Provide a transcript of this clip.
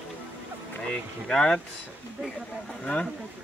Like that. Huh?